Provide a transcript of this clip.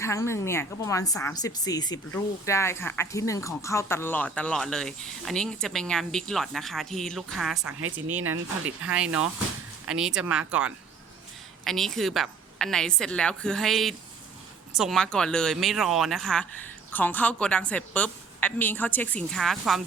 ครั้งหนึ่งเนี่ยก็ประมาณ 30-40 ลูกได้ค่ะ อาทิตย์หนึ่งของเข้าตลอดตลอดเลย อันนี้จะเป็นงาน big lot นะคะ ที่ลูกค้าสั่งให้จินนี่นั้นผลิตให้เนาะ อันนี้จะมาก่อน อันนี้คือแบบอันไหนเสร็จแล้วคือให้ ส่งมาก่อนเลยไม่รอนะคะ ของเข้าโกดังเสร็จปุ๊บแอดมินเขาเช็คสินค้าความ